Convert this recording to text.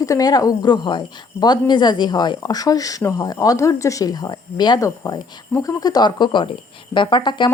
মেয়েরা উগ্র হয়, বদমেজাজি হয়, অসহিষ্ণু হয়, অধৈর্যশীল হয়, বেয়াদব হয়, মুখে মুখে তর্ক করে। ব্যাপারটা কেমন?